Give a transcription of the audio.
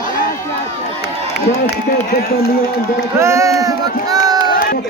শেষ পর্যন্ত নিয়ম।